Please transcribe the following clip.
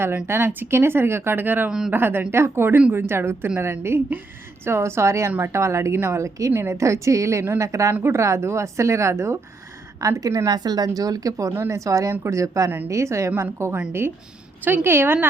నాకు చికెనే సరిగ్గా కడగడం రాదంటే ఆ కోడిని గురించి అడుగుతున్నారండి. సో సారీ అనమాట వాళ్ళు అడిగిన వాళ్ళకి. నేనైతే అవి చేయలేను, నాకు రాను కూడా రాదు, అస్సలే రాదు. అందుకే నేను అసలు దాని జోలికే పోను. నేను సారీ అని కూడా చెప్పానండి. సో ఏమనుకోకండి. సో ఇంకా ఏమన్నా.